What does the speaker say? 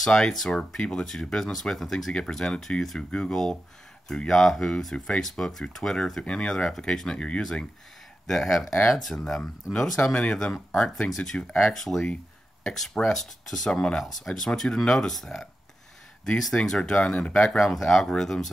Sites or people that you do business with and things that get presented to you through Google, through Yahoo, through Facebook, through Twitter, through any other application that you're using that have ads in them. Notice how many of them aren't things that you've actually expressed to someone else. I just want you to notice that. These things are done in the background with algorithms.